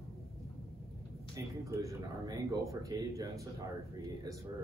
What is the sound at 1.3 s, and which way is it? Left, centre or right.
Speech, centre.